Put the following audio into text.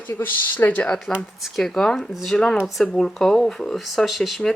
Takiego śledzia atlantyckiego z zieloną cebulką w sosie.